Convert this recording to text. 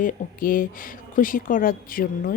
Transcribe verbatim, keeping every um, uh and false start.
ওকে খুশি করার জন্য।